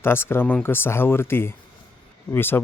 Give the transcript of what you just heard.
तास क्रमांक 6वरती विसा.